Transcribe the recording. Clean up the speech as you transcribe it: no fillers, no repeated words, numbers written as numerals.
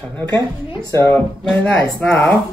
Okay, so very nice. Now.